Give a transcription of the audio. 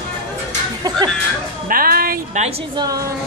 Bye! Bye, Jason!